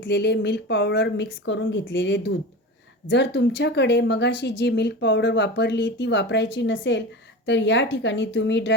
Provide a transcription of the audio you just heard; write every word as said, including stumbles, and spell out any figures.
घेतलेले milk powder mix करून घेतलेले दूध. जर तुमच्याकडे मगाशी जी मिल्क पावडर वापरली ती वापरायची नसेल तर या ठिकाणी तुम्ही ड्राय.